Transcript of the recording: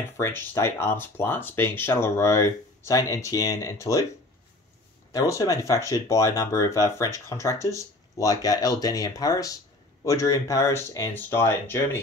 French state arms plants, being Châtellerault, Saint-Etienne and Toulouse. They're also manufactured by a number of French contractors like El Denis in Paris, Audrey in Paris, and Steyr in Germany.